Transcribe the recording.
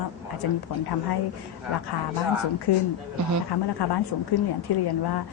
อาจจะมีผลทำให้ราคาบ้านสูงขึ้นนะคะเมื่อราคาบ้านสูงขึ้นอย่างที่เรียนว่า